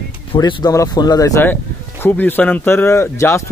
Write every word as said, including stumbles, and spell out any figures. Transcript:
पुढे सुद्धा मला फोनला जायचं आहे. खूप दिवसानंतर जास्त.